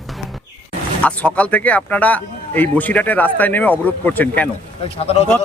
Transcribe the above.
আজ সকাল থেকে আপনারা এই বসিরহাটের রাস্তায় নেমে অবরোধ করছেন কেন?